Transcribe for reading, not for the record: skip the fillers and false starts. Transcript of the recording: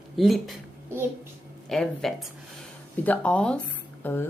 Lip. Lip. Evet. Bir de ağız.